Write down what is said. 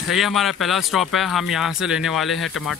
ये हमारा पहला स्टॉप है, हम यहाँ से लेने वाले हैं टमाटर।